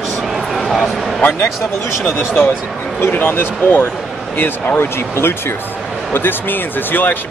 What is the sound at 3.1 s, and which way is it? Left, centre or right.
Speech, left.